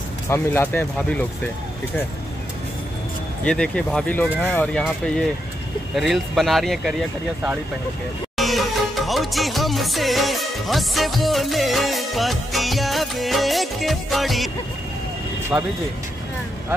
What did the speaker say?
हम मिलाते हैं भाभी लोग से, ठीक है। ये देखिए भाभी लोग हैं और यहाँ पे ये रील्स बना रही हैं करिया करिया साड़ी पहन के। भौजी हमसे हंसे बोले बतियावे के पड़ी। भाभी जी। हाँ।